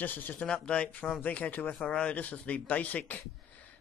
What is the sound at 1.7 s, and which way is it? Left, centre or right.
Speech, left.